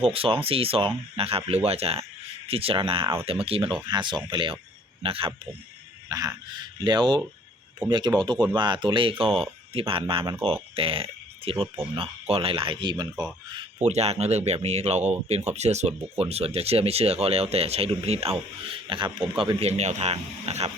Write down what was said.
6242นะครับ หรือว่าจะพิจารณาเอาแต่เมื่อกี้มันออก 52 ไปแล้วนะครับผมนะฮะแล้วผมอยากจะบอกทุกคนว่าตัวเลขก็ที่ผ่านมามันก็ออกแต่ที่รถผมเนาะก็หลาย ๆ ที่มันก็พูดยากนะเรื่องแบบนี้เราก็เป็นความเชื่อส่วนบุคคลส่วนจะเชื่อไม่เชื่อก็แล้วแต่ใช้ดุลพินิจเอานะครับ ผมก็เป็นเพียงแนวทางนะครับ